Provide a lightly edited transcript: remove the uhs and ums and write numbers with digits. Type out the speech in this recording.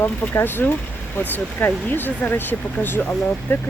Вам покажу. От швидка їжа, зараз ще покажу, але аптеку.